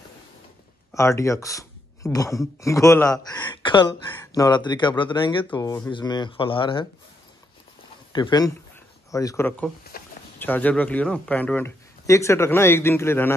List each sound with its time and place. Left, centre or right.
0.9 s speech: centre
8.1 s speech: centre
9.9 s a sound: left
10.4 s speech: centre